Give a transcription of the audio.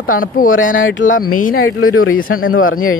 തണുപ്പ് കുറയാനായിട്ടുള്ള മെയിൻ ആയിട്ടുള്ളൊരു റീസൺ എന്ന് പറഞ്ഞു കഴിഞ്ഞാൽ.